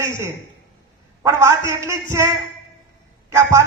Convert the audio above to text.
છે. પણ વાત એટલી જ છે કે આ.